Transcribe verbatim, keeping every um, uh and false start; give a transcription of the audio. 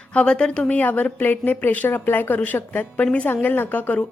हवं तर तुम्ही यावर प्लेटने प्रेशर अप्लाय करू शकतात, पण मी सांगेल नका करू.